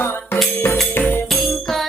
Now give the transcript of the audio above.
Zinc.